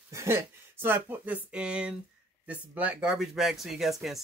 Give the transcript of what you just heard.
So I put this in this black garbage bag so you guys can